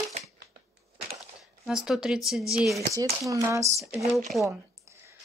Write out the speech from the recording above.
На 139. Это у нас Велком.